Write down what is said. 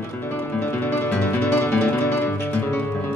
(no speech)